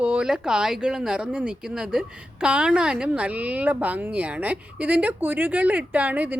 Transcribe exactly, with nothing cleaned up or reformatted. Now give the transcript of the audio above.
പോലെ കായ്കൾ നിറഞ്ഞു നിൽക്കുന്നത് കാണാനും നല്ല ഭംഗിയാണ്. ഇതിന്റെ കുരുകളിട്ടാണ് ഇതിന്റെ.